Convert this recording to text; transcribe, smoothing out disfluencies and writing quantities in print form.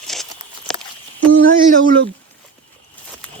Ay, nahulog.